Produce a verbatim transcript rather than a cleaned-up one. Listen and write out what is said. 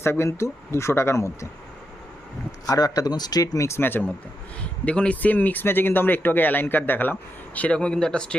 থাকবে কিন্তু দুশো টাকার মধ্যে। আরও একটা দেখুন, স্ট্রেট মিক্স ম্যাচের মধ্যে। দেখুন, এই সেম মিক্স ম্যাচে কিন্তু আমরা একটু আগে অ্যালাইন কাট দেখালাম, সেরকমই কিন্তু একটা স্ট্রেট।